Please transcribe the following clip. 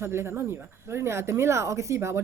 တလဲသးနီတမံၤဘၣ်. ဘျီဒ်န့ၣ် တမ့ၢ်လၢအအီကသံၣ်ဘၣ် ဘျီ